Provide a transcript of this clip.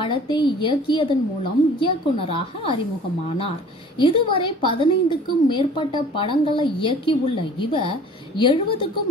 படத்தை இயக்கியதன் மூலம் இயக்குநராக அறிமுகமானார். இதுவரை 15க்கும் மேற்பட்ட படங்களை இயக்கியுள்ள இவர் 70க்கும்